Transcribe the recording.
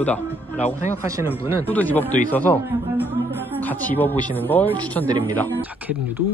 라고 생각하시는 분은 후드 집업도 있어서 같이 입어보시는 걸 추천드립니다. 자켓류도.